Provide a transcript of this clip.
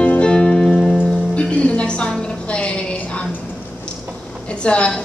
The next song I'm going to play, it's a